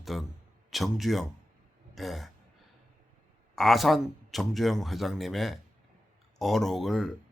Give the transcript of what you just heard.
정주영, 예, 아산 정주영 회장님의 어록을.